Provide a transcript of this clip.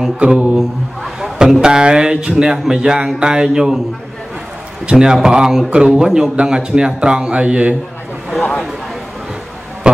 គ្រូ ប៉ុន្តែឈ្នះមួយយ៉ាងដែរញោម ឈ្នះព្រះអង្គគ្រូ ញោមដឹងថាឈ្នះត្រង់អីទេ?